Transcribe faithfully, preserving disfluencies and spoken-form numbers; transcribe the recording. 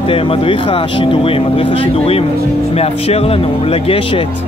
מדריך השידורים. מדריך השידורים מאפשר לנו לגשת.